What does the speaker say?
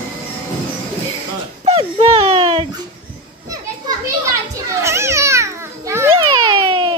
Bug bug! That's what we got to do. Yay!